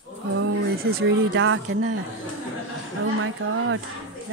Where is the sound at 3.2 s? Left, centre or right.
Right.